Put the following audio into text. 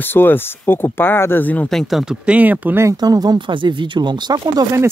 Pessoas ocupadas e não tem tanto tempo, né? Então não vamos fazer vídeo longo. Só quando houver